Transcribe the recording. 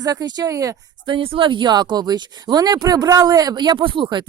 Захищає Станіслав Якович. Вони прибрали, я послухайте.